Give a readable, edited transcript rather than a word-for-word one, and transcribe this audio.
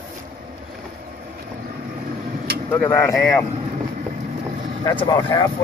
Look at that ham. That's about halfway.